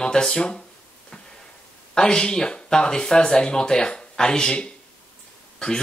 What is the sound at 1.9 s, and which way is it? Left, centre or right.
Speech, centre.